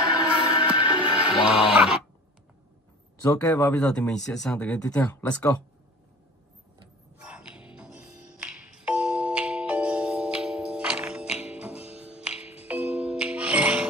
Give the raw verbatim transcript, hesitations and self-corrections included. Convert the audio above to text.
Wow. Rồi ok, và bây giờ thì mình sẽ sang tới game tiếp theo. Let's go.